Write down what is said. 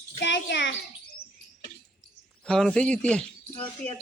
ખાવાનું થઈ ગયું ત્યાં?